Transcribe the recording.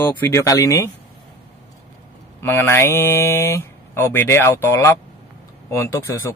Untuk video kali ini mengenai OBD Autolock untuk Suzuki.